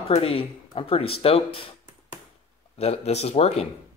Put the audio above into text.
I'm pretty stoked that this is working.